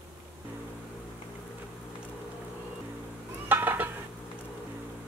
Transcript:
(no speech)